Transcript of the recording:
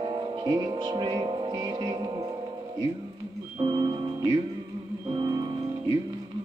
Keeps repeating you, you, you.